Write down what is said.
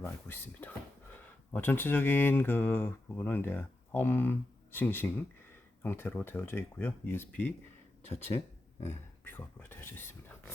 알고 있습니다. 전체적인 그 부분은 이제 험싱싱 형태로 되어져 있고요. ESP 자체 픽업으로 되어져 있습니다.